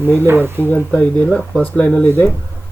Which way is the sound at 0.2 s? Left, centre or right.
Right.